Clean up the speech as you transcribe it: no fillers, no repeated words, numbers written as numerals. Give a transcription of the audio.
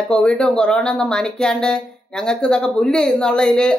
കോവിഡും കൊറോണ ഒന്നും മാനിക്കാണ്ട് ഞങ്ങൾക്ക് ഇതൊക്കെ പുല്ല് എന്നുള്ളതിൽ.